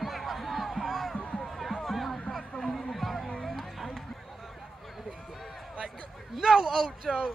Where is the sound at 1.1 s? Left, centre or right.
Left.